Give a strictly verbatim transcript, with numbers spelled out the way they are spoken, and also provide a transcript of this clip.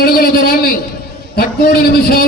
అడుగుల దూరాన్ని పదమూడు నిమిషాలు.